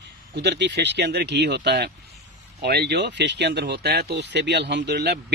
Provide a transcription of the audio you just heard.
कुदरती फिश के अंदर घी होता है, ऑयल जो फिश के अंदर होता है, तो उससे भी अल्हम्दुलिल्लाह।